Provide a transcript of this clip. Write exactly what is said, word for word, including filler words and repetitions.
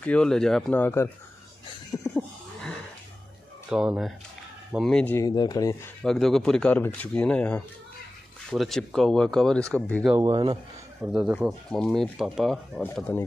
की ओर ले जाए अपना आकर। कौन है? मम्मी जी इधर खड़ी। बाकी देखो पूरी कार भीग चुकी है ना, यहाँ पूरा चिपका हुआ कवर इसका भीगा हुआ है ना। और इधर देखो मम्मी पापा और पता नहीं।